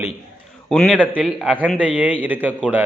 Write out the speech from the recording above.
உன்னிடத்தில் அகந்தையே இருக்கக்கூடாது.